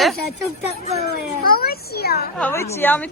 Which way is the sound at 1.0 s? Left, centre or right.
Left.